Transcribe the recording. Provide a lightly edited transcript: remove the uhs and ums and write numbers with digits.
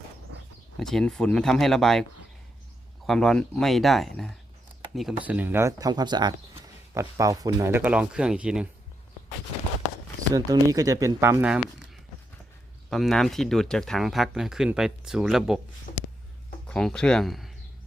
มันเห็นฝุ่นมันทำให้ระบาย ความร้อนไม่ได้นะ นี่ก็เป็นส่วนหนึ่งแล้วทำความสะอาด ปัดเป่าฝุ่นหน่อยแล้วก็ลองเครื่องอีกทีหนึ่ง ส่วนตรงนี้ก็จะเป็นปั๊มน้ำ ปั๊มน้ำที่ดูดจากถังพักนะขึ้นไปสู่ระบบ ของเครื่อง